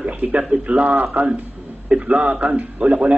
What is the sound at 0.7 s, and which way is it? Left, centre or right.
A man's voice, right.